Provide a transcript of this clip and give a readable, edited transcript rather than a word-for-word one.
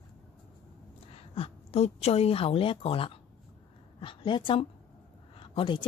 啊，到最後呢一個啦，啊，呢一針，我哋。